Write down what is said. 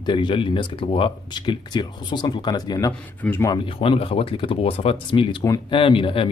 الدارجة اللي الناس كيطلبوها بشكل كثير، خصوصا في القناة ديالنا، في مجموعة من الاخوان والأخوات اللي كيطلبوا وصفات التسمين اللي تكون امنه.